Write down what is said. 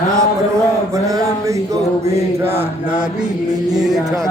Na paro paraṃ nikubbetha, nātimaññetha.